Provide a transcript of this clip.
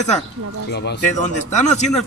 Esa? De donde están haciendo el